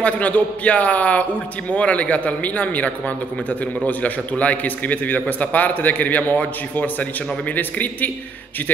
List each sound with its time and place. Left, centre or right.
0.0 s a man's voice: left